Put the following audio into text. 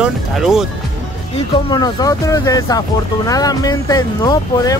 Salud. Y como nosotros desafortunadamente no podemos